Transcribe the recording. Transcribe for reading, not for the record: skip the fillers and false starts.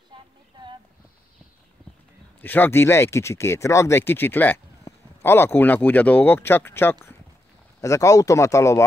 És rakd így le egy kicsikét, rakd egy kicsit le. Alakulnak úgy a dolgok, csak ezek automata lovak.